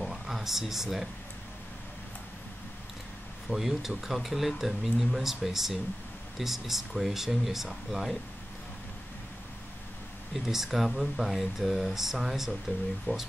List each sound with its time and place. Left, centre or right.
0.0 s a sound: centre
3.4 s speech: centre
10.3 s speech: centre